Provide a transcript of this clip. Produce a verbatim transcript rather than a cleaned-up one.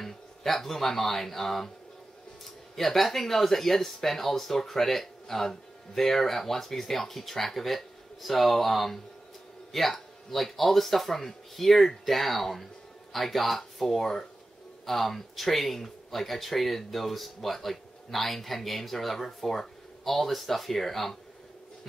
That blew my mind. Um, yeah, bad thing though is that you had to spend all the store credit uh, there at once because they don't keep track of it. So, um, yeah, like all the stuff from here down, I got for um, trading. Like I traded those, what, like nine, ten games or whatever for all this stuff here. Um,